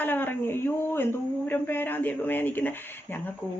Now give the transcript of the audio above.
കറങ്ങി. അയ്യോ എന്തോരം പേരാ ദൈവമേ നിൽക്കുന്നത്. ഞങ്ങൾക്ക്.